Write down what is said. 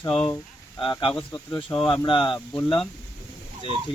সহ কাগজপত্র সহ আমরা বললাম যে ঠিক।